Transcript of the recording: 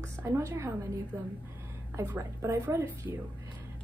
I'm not sure how many of them I've read, but I've read a few.